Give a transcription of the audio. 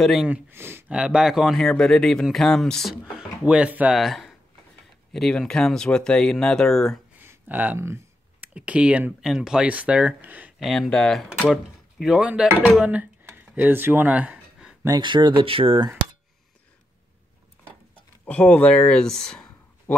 Putting back on here, but it even comes with another key in place there. And what you'll end up doing is you want to make sure that your hole there is